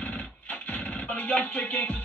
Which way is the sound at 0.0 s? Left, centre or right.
Left.